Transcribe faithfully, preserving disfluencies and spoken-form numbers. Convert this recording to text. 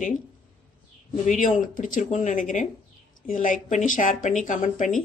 இந்த வீடியோ உங்களுக்கு பிடிச்சிருக்கும்னு நினைக்கிறேன். இதை லைக் பண்ணி, ஷேர் பண்ணி, கமெண்ட் பண்ணி.